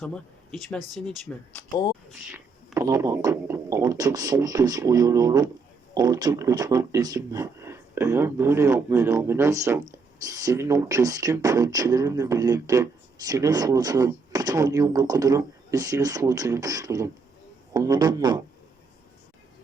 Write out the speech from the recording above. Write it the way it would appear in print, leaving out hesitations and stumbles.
Mı? İçmezsen içme. O Bana bak, artık son kez uyarıyorum. Artık lütfen ezilme. Eğer böyle yapmaya devam edersen senin o keskin pençelerinle birlikte senin suratına bir tane yumruk atarım ve senin suratına yapıştırırım. Anladın mı?